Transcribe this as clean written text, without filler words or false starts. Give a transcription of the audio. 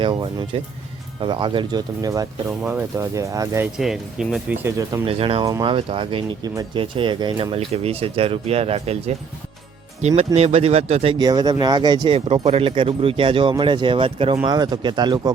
આવવાનું છે. હવે આગળ જો તમને વાત કરવામાં આવે તો આજે આ ગાય છે એની કિંમત વિશે જો તમને જણાવવામાં આવે તો આ ગાયની કિંમત જે છે એ ગાયના માલિકે 20,000 રૂપિયા રાખેલ છે. કિંમતની એ બધી વાત તો થઈ ગઈ. હવે તમને આ ગાય છે એ પ્રોપર એટલે કે રૂબરૂ ક્યાં જોવા મળે છે એ વાત કરવામાં આવે તો કે તાલુકો